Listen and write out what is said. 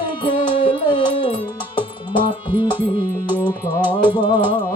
গেলে মাটি দিও কবর।